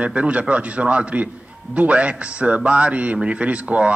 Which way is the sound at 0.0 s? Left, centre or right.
Right.